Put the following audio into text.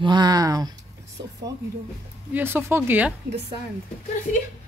Wow. So foggy though. Yeah, so foggy ya. The sand. Can I see?